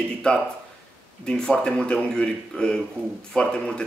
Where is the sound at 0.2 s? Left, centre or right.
Centre.